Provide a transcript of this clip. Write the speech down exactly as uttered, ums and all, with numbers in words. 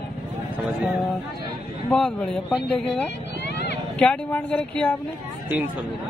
समझ गए। बहुत बढ़िया। पन देखेगा। क्या डिमांड कर रखी है आपने? तीन सौ रुपये।